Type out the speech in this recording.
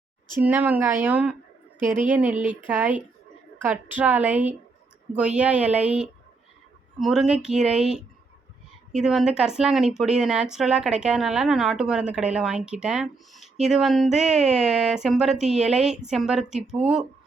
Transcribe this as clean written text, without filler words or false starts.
சின்ன வெங்காயம், பெரிய நெல்லிக்காய், கற்றாழை, கொய்யா இலை, முருங்கைக்கீரை. இது வந்து கரிசலாங்கண்ணி பொடி. இது நேச்சுரலாக கிடைக்காதனால நான் நாட்டு மருந்து கடையில் வாங்கிக்கிட்டேன். இது வந்து செம்பருத்தி இலை, செம்பருத்தி பூ.